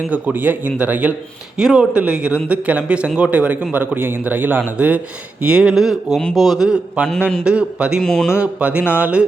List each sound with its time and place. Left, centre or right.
0.1 s a man's voice: right
1.5 s a man's voice: centre
7.0 s speech: centre
8.0 s speech: centre
8.4 s a man's voice: centre